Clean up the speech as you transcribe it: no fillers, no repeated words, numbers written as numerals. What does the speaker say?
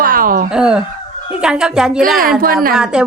เอา เออ คือกันกับจันจีรา คือเห็นเพิ่นน่ะ ว่าแต่